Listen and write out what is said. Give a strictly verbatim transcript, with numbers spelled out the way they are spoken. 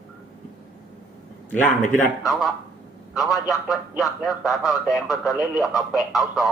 ล่างเลยพี่รัต เราว่า เราว่ายักษ์แล้วยักษ์แล้วสายพระแดงเพิ่นก็เลยเลือกเอาแปะเอาสอง